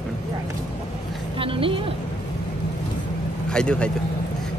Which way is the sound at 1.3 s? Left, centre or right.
Centre.